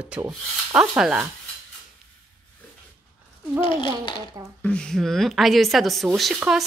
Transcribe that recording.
Tu. Opala. Ajde ju sad osuši kosu.